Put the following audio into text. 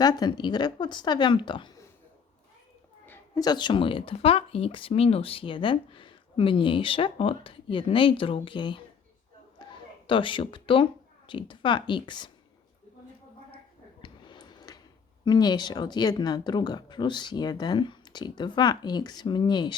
Za ten y podstawiam to. Więc otrzymuję 2x minus 1 mniejsze od 1 drugiej. To siup tu, czyli 2x mniejsze od 1 druga plus 1, czyli 2x mniejsze.